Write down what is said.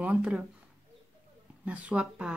Encontra na sua página.